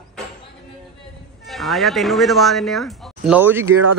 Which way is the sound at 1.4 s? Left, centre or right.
Centre.